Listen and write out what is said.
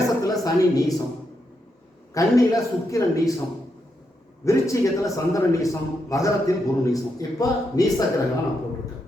மேசத்தில் சனி நீசம், கன்னியில் சுக்கிரன் நீசம், விருச்சிகத்தில் சந்திரன் நீசம், மகரத்தில் குரு நீசம். இப்போ நீச கிரகங்களை நான் போட்டிருக்கேன்.